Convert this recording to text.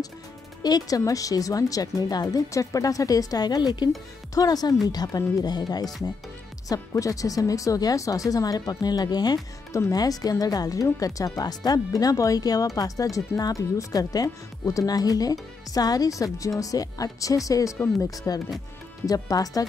1 चम्मच शेजवान चटनी डाल दें, चटपटा सा टेस्ट आएगा लेकिन थोड़ा सा मीठापन भी रहेगा इसमें। सब कुछ अच्छे से मिक्स हो गया है, सॉसेस हमारे पकने लगे हैं। तो मैं इसके अंदर डाल रही हूँ कच्चा पास्ता। बिना बॉईल किया हुआ पास्ता जितना आप यूज़ करते हैं उतना ही लें। सारी सब्जियों से अच्छे से इसको मिक्स कर दें। जब पास्ता